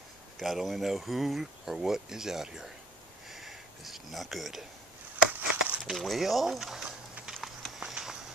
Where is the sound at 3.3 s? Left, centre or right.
Centre.